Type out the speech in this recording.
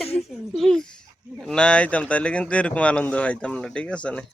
না আইতাম তাহলে কিন্তু এরকম আনন্দ পাইতাম না, ঠিক আছে না?